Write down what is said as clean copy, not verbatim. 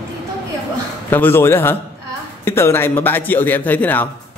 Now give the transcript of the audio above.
Thi tốt nghiệp ạ. Là vừa rồi đấy hả? À. Cái tờ này mà 3 triệu thì em thấy thế nào?